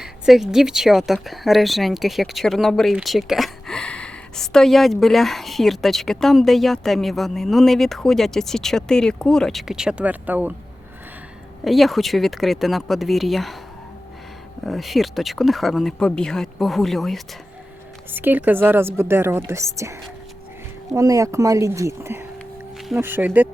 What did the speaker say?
Цих дівчаток риженьких, як чорнобривчики, стоять біля фірточки, там, де я, там і вони. Ну не відходять оці чотири курочки, четверта он. Я хочу відкрити на подвір'я фірточку, нехай вони побігають, погуляють. Скільки зараз буде радості. Вони як малі діти. Ну що, йде.